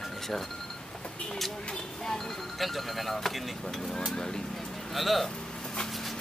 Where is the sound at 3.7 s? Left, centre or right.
Centre.